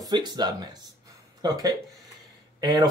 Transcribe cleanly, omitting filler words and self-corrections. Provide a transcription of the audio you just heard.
Fix that mess, okay? And of